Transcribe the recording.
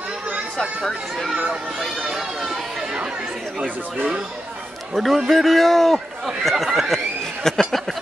We saw Kurt in Denver over Labor Day. He seems to be doing Oh, is this really video? We're doing video!